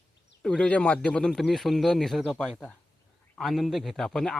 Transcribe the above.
व्हिडिओच्या माध्यमातून तुम्ही सुंदर निसर्ग पाहता, आनंद घेता, पण.